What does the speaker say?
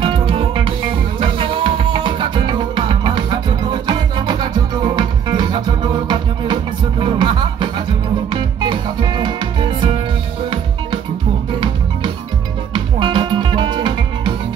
Katono, katono, mama, katono, katono, katono, kanyumira musono, katono, katono, tuponge, mwana tukwate.